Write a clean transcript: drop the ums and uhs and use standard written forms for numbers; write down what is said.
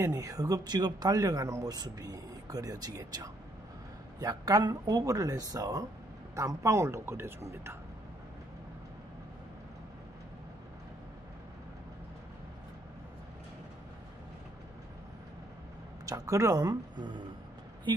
허겁지겁 달려가는 모습이 그려지겠죠. 약간 오버를 해서 땀방울도 그려줍니다. 자, 그럼 이